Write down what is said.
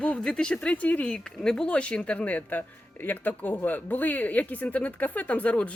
Був 2003 рік, не було ще інтернету як такого. Були якісь інтернет-кафе там.